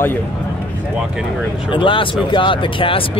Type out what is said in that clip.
Walk anywhere in the showroom. And last we've got the Caspian.